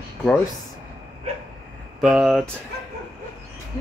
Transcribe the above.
Growth. But